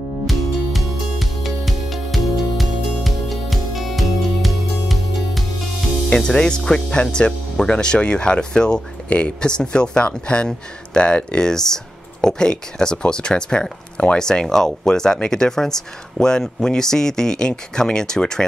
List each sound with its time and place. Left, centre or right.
0.3 s music: centre
6.0 s speech: left